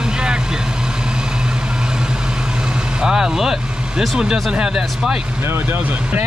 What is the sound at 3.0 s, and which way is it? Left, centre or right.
Speech, centre.